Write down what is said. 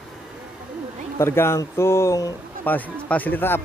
Tergantung fasilitas.